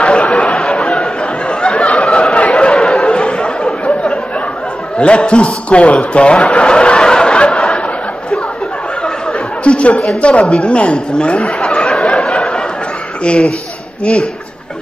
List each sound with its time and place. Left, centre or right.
0.0 s chatter: left
0.6 s chatter: centre
1.5 s snicker: left
4.9 s speech: left
7.5 s a sound: centre
9.7 s a woman's voice: left
12.2 s a sound: centre
13.2 s a woman's voice: left